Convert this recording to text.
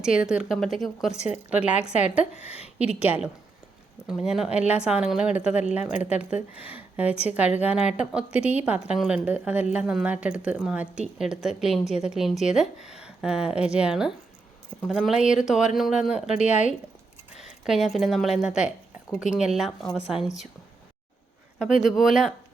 ചെയ്ത് തീർക്കുമ്പോഴത്തേക്ക് കുറച്ച് റിലാക്സ് ആയിട്ട് ഇരിക്കാമല്ലോ. അപ്പം ഞാൻ എല്ലാ സാധനങ്ങളും എടുത്തതെല്ലാം എടുത്തെടുത്ത് വെച്ച് കഴുകാനായിട്ടും ഒത്തിരി പാത്രങ്ങളുണ്ട്. അതെല്ലാം നന്നായിട്ടെടുത്ത് മാറ്റി എടുത്ത് ക്ലീൻ ചെയ്ത് ക്ലീൻ ചെയ്ത് വരികയാണ്. അപ്പോൾ നമ്മൾ ഈ ഒരു തോരനും കൂടെ ഒന്ന് റെഡിയായി കഴിഞ്ഞാൽ പിന്നെ നമ്മൾ ഇന്നത്തെ കുക്കിംഗ് എല്ലാം അവസാനിച്ചു. അപ്പോൾ ഇതുപോലെ.